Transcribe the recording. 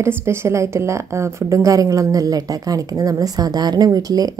സ്പെഷ്യലായിട്ടുള്ള ഫുഡും കാര്യങ്ങളൊന്നും അല്ല കേട്ടോ കാണിക്കുന്നത്. നമ്മൾ സാധാരണ വീട്ടിൽ